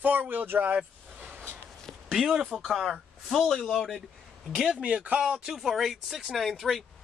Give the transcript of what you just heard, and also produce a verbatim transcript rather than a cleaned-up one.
Four-wheel drive. Beautiful car, fully loaded. Give me a call, two four eight, six nine three,